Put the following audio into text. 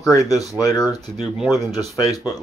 Upgrade this later to do more than just Facebook.